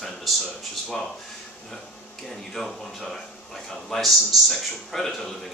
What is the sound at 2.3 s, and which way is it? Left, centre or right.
Speech, centre.